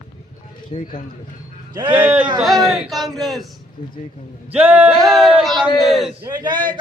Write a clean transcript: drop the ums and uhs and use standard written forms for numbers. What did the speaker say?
జై కాంగ్రెస్. జై కాంగ్రెస్. జై కాంగ్రెస్. జై కాంగ్రెస్. జై.